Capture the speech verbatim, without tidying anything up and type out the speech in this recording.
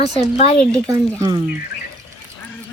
মাছের বাড়ির দিকে। হুম।